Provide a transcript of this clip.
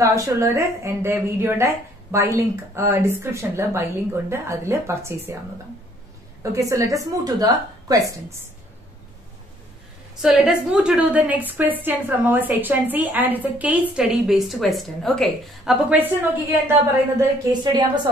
ആവശ്യമുള്ളവര് എന്റെ വീഡിയോയുടെ by link ഡിസ്ക്രിപ്ഷനിൽ ബൈ ലിങ്ക് ഉണ്ട്, അതിൽ പർച്ചേസ് ചെയ്യാവുന്നതാണ്. Okay, so let us move to the questions. So let us move to do the next question from our section C, and it's a case study based question. Okay, അപ്പൊ question നോക്കിക്കേ, എന്താ പറയുന്നത്? Case study ആകുമ്പോൾ.